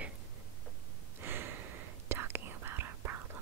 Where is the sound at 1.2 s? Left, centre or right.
Right.